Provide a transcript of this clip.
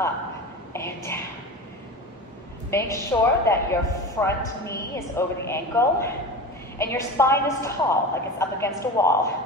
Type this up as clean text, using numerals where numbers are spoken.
Up and down. Make sure that your front knee is over the ankle and your spine is tall, like it's up against a wall.